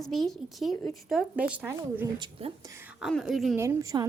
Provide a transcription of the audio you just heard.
1, 2, 3, 4, 5 tane ürün çıktı. Ama ürünlerim şu an